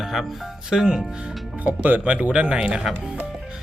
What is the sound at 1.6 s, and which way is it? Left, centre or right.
Speech, right.